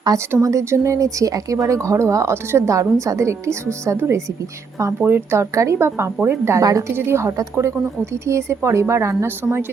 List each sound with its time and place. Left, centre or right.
0.1 s a woman's voice: right
0.4 s speech: right
4.9 s a woman's voice: right
5.4 s a woman's voice: right
6.6 s a woman's voice: right
6.9 s a woman's voice: right